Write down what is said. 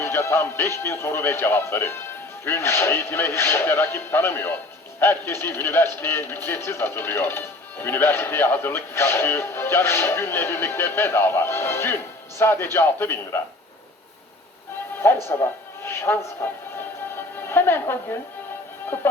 Boyunca tam 5000 soru ve cevapları. Gün eğitime hizmette rakip tanımıyor. Herkesi üniversiteye ücretsiz hazırlıyor. Üniversiteye hazırlık kitapçığı yarın günle birlikte bedava. Gün sadece 6000 lira. Her sabah şans kartı. Hemen o gün.